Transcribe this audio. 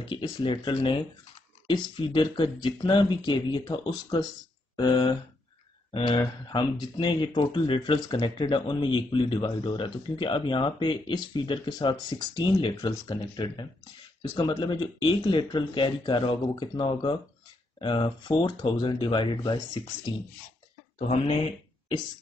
कि इस लेटरल ने इस फीडर का जितना भी केवीए था उसका हम जितने ये total laterals connected है उनमें ये इक्वली डिवाइड हो रहा है। तो क्योंकि अब यहाँ पे इस फीडर के साथ 16 लेटरल्स कनेक्टेड हैं, तो इसका मतलब है जो एक लेटरल कैरी कर रहा होगा वो कितना होगा, 4000 डिवाइडेड बाय 16। तो हमने इस